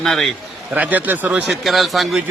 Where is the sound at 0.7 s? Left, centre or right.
Centre.